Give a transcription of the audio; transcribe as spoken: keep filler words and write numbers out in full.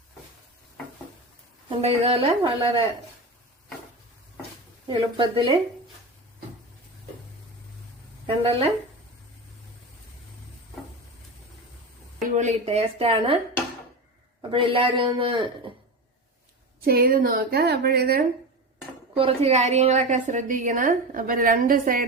കണ്ടോ, ഇതുപോലെ വളരെ എളുപ്പത്തില് കണ്ടല്ലേ, അടിപൊളി ടേസ്റ്റാണ്. അപ്പോഴെല്ലാവരും ഒന്ന് ചെയ്ത് നോക്കാം. അപ്പോഴിത് കുറച്ച് കാര്യങ്ങളൊക്കെ ശ്രദ്ധിക്കണം. അപ്പൊ രണ്ട് സൈഡ്.